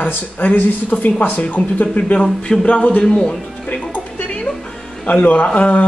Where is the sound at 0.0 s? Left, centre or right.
Left.